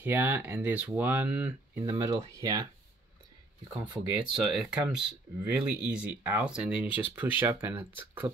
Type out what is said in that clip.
Here, and there's one in the middle here. You can't forget. So it comes really easy out, and then you just push up and it clips.